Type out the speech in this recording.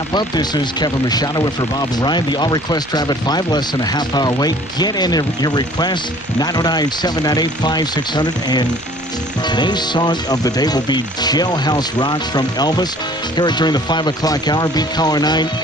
Up. This is Kevin Machado with for Bob and Ryan. The All Request Drive at 5, less than a half hour away. Get in your request, 909-798-5600. And today's song of the day will be Jailhouse Rock from Elvis. Here during the 5 o'clock hour, beat caller 9.